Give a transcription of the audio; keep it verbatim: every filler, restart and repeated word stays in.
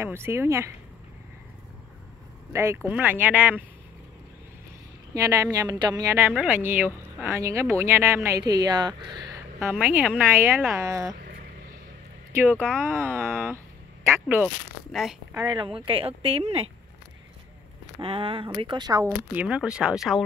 Một xíu nha. Đây cũng là nha đam. Nha đam nhà mình trồng nha đam rất là nhiều. À, những cái bụi nha đam này thì à, à, mấy ngày hôm nay á, là chưa có cắt được. Đây, ở đây là một cái cây ớt tím này. À, không biết có sâu không? Diễm rất là sợ sâu.